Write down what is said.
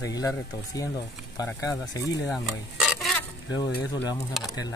Seguirla retorciendo para acá, seguirle dando ahí. Luego de eso le vamos a meter la